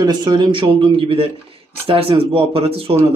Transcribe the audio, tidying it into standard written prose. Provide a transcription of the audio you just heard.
Şöyle söylemiş olduğum gibi de isterseniz bu aparatı sonradan